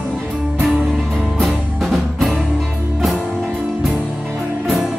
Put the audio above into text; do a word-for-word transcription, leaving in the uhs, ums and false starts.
(no speech)